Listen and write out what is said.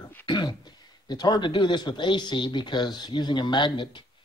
It's hard to do this with AC because using a magnet,